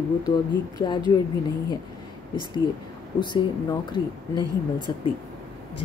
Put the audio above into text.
वो तो अभी ग्रेजुएट भी नहीं है, इसलिए उसे नौकरी नहीं मिल सकती।